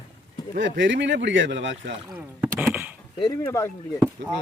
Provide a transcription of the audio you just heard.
பெருமீனே பிடிக்காது போல பாக்ஸா. பெருமையை பாக்ஸ் பிடிக்காது.